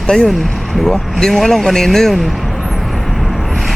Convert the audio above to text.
Yun, di ba? Di mo alam kanino yun.